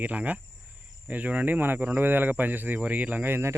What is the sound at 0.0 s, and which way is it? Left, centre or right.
Speech, centre.